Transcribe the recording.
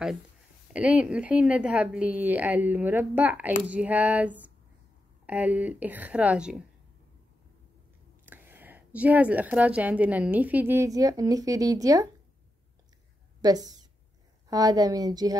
الحين نذهب للمربع أي جهاز الإخراجي. جهاز الإخراجي عندنا النيفريديا بس، هذا من الجهاز.